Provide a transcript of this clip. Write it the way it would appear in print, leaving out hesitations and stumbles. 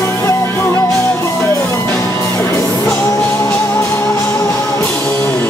Forever.